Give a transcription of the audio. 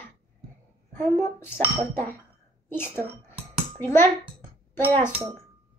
Vamos a cortar. Listo. Primer pedazo.